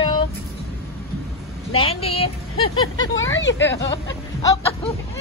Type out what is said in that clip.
Landy, where are you? Oh.